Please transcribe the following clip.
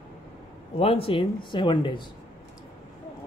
Once in 7 days.